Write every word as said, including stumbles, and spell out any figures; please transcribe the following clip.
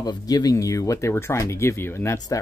Of giving you what they were trying to give you, and that's that.